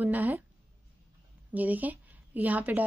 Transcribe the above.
बुनना है। ये देखें यहाँ पे।